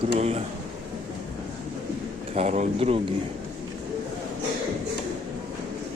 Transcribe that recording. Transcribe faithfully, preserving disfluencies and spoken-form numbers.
Król Karol drugi.